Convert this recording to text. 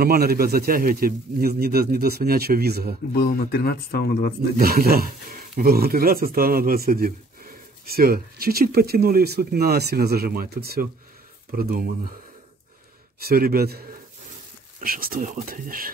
Нормально, ребят, затягивайте, не до свинячьего визга. Было на 13, стало на 21. Да. Было на 13, стало на 21. Все, чуть-чуть подтянули, и тут не надо сильно зажимать. Тут все продумано. Все, ребят, шестой год, видишь.